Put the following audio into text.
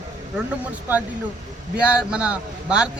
రెండు మున్సిపాలిటీలు మన భారతీయ.